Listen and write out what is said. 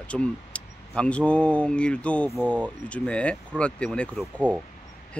좀 방송일도 뭐 요즘에 코로나 때문에 그렇고.